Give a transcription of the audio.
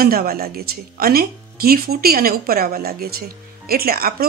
ગંધાવા લાગે છે અને ઘી ફૂટી અને ઉપર આવવા લાગે છે. એટલે આપણો